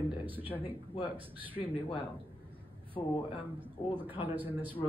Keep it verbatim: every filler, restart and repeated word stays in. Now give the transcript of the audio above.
Windows, which I think works extremely well for um, all the colours in this room.